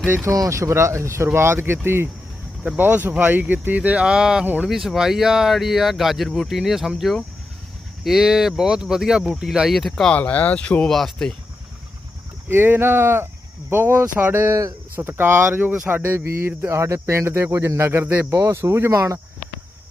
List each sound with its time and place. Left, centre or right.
0.3 s speech: right
2.7 s speech: right; by 10.1 s centre
10.2 s speech: left
10.8 s speech: centre
12.5 s speech: right
18.0 s speech: right
18.3 s speech: right